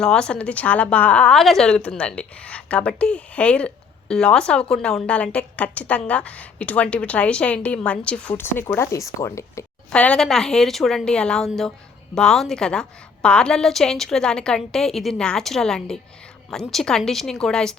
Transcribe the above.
Loss అనేది చాలా బాగా జరుగుతుందండి. కాబట్టి హెయిర్ లాస్ అవ్వకుండా ఉండాలంటే ఖచ్చితంగా ఇటువంటివి ట్రై చేయండి. మంచి ఫుడ్స్ని కూడా తీసుకోండి. ఫైనల్గా నా హెయిర్ చూడండి ఎలా ఉందో, బాగుంది కదా. పార్లర్లో చేయించుకునే దానికంటే ఇది న్యాచురల్ అండి. మంచి కండిషనింగ్ కూడా ఇస్తుంది.